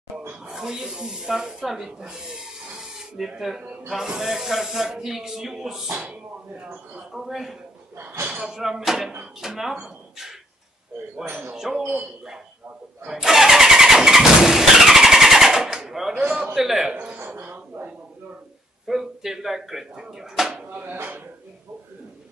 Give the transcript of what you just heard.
Skiten starta lite tandläkarpraktiksjuice. Så ska vi ta fram en knapp. Och en så. Hörde du att det lät? Fullt tillräckligt tycker jag.